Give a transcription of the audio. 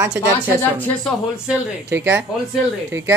5600 में। 5600 wholesale rate, ठीक है, होलसेल रेट। ठीक है।